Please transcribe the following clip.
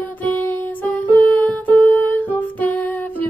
Diese Erde, auf der wir